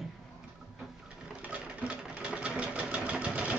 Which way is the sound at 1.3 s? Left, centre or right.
Centre.